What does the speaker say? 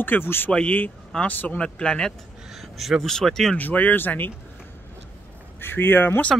Où que vous soyez, hein, sur notre planète, je vais vous souhaiter une joyeuse année. Puis moi, ça me